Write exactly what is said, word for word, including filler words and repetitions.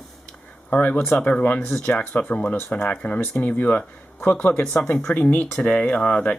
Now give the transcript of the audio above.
Alright, what's up everyone? This is JackSpot from Windows Phone Hacker, and I'm just going to give you a quick look at something pretty neat today uh, that